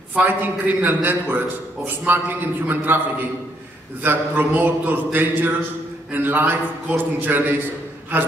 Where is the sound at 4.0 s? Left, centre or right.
Right.